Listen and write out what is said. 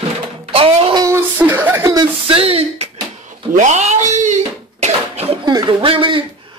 Oh, it's not in the sink. Why? Nigga, really?